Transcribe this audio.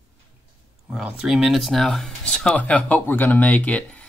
We're on 3 minutes now, so I hope we're gonna make it.